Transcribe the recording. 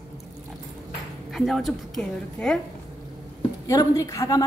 간장을 좀 붓게요. 이렇게. 여러분들이 가감한.